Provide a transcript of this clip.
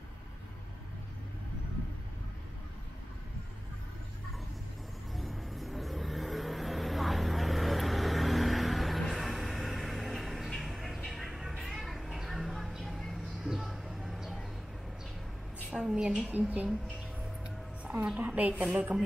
សូវមាននេះជីងជីងស្អាតណាស់ដេកទៅលើកំ។